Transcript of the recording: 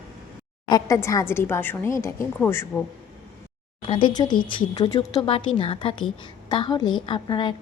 একটা ঝাঁঝরি বাসনে এটাকে ঘষবো। আপনাদের যদি ছিদ্রযুক্ত বাটি না থাকে তাহলে আপনারা।